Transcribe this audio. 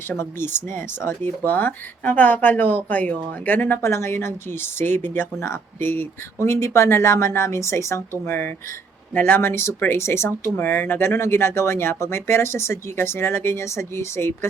Siya mag-business. O, di ba? Nakakaloka yon. Ganun na pala ngayon ang GSave. Hindi ako na-update. Kung hindi pa nalaman namin sa isang tumer, nalaman ni Super A sa isang tumer na ganun ang ginagawa niya. Pag may pera siya sa GCash, nilalagay niya sa GSave.